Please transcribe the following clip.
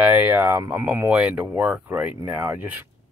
I'm on my way into work right now. I just